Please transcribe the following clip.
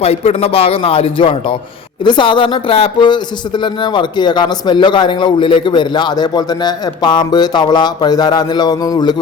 Pipe ഇടുന്ന ഭാഗം 4 ഇഞ്ചുമാണ് കേട്ടോ. ഇത് സാധാരണ ട്രാപ്പ് സിസ്റ്റത്തിൽ തന്നെ വർക്ക് ചെയ്യുക. കാരണം സ്മെല്ലോ കാര്യങ്ങളോ ഉള്ളിലേക്ക് വരില്ല. അതേപോലെ തന്നെ പാമ്പ്, തവള, പഴുതാര എന്നുള്ളതൊന്നും ഉള്ളിലേക്ക്.